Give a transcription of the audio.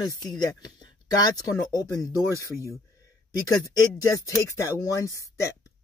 To see that God's going to open doors for you, because it just takes that one step.